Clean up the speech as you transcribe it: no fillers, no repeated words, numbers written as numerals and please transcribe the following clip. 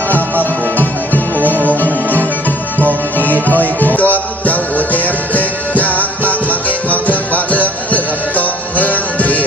มาโกง ของที่ต้อยจอมเจ้าแจมแดงจางบางบางเองว่าเมืองว่าเรื่องเลื่อมต้องเมืองที่